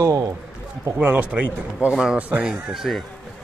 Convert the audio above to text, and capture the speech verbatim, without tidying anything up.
Un po' come la nostra Inter. Un po' come la nostra Inter, sì.